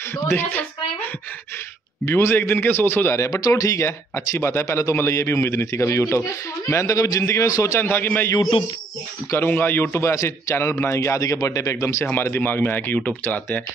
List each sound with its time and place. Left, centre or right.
0.3 s speech: left
2.0 s speech: left
3.3 s a man's voice: left
7.4 s a man's voice: left
7.7 s speech: left
9.5 s speech: left
10.0 s a man's voice: left
12.1 s speech: left